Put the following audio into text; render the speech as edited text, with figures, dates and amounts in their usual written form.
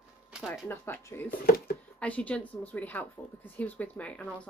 So enough batteries. Actually, Jensen was really helpful because he was with me and I was